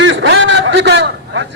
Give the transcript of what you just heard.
Bhavan RG Kar.